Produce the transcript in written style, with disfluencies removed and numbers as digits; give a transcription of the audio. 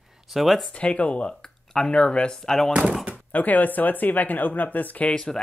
So let's take a look. I'm nervous. I don't want to... Okay, so let's see if I can open up this case with